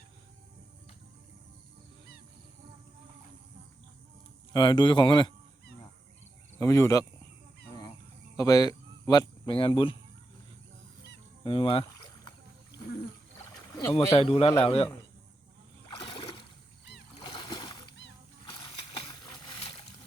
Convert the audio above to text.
เออดูเจ้าของเขาหน่อย เขาไม่อยู่ดอก เขาไปวัดไปงานบุญ ไม่มา เอามอเตอร์ไซค์ดูลาดแล้วเลย